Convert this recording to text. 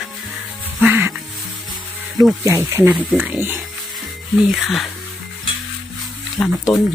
ว่าลูกใหญ่ขนาดไหน นี่ค่ะ ลำต้น